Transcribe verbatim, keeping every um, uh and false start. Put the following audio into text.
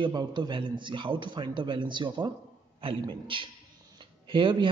About the valency, how to find the valency of a element. Here we